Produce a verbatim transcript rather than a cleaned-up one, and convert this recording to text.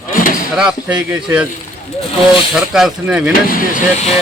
ખરાબ થઈ ગઈ છે. તો સરકારશ્રીને વિનંતી છે કે.